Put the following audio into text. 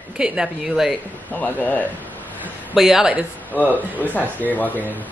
Kidnapping you, like, oh my God. But yeah, I like this. Well, it was kind of scary walking in.